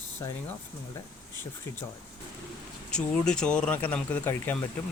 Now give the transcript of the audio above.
Signing off, നിങ്ങളുടെ chef Shijoy. ചൂട് ചോറിനൊക്കെ നമുക്കിത് കഴിക്കാൻ പറ്റും.